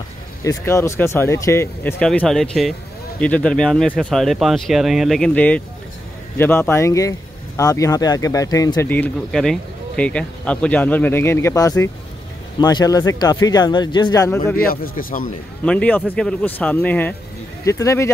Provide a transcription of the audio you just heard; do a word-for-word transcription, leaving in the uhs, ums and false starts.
इसका और उसका साढ़े छः, इसका भी साढ़े छः, ये जो दरमियान में इसका साढ़े पाँच कह रहे हैं। लेकिन रेट जब आप आएंगे, आप यहाँ पे आके बैठें, इनसे डील करें, ठीक है, आपको जानवर मिलेंगे इनके पास ही। माशाल्लाह से काफ़ी जानवर, जिस जानवर को भी आप ऑफिस के सामने, मंडी ऑफिस के बिल्कुल सामने है, जितने भी।